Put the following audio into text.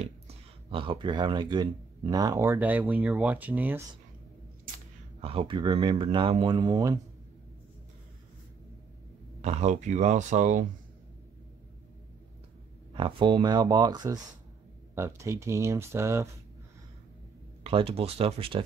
I hope you're having a good night or day when you're watching this. I hope you remember 911. I hope you also have full mailboxes of TTM stuff, collectible stuff, or stuff.